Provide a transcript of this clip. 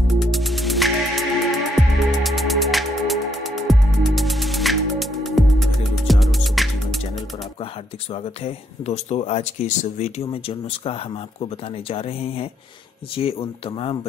घरेलू उपचार और सुख जीवन चैनल पर आपका हार्दिक स्वागत है। दोस्तों, आज की इस वीडियो में जो नुस्खा हम आपको बताने जा रहे हैं ये उन तमाम।